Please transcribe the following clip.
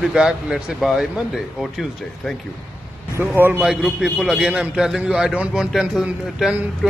Be back, let's say by Monday or Tuesday. Thank you. So all my group people, again I'm telling you, I don't want 10,000, 10,